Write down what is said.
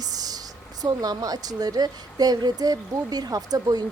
Sonlanma açıları devrede bu bir hafta boyunca.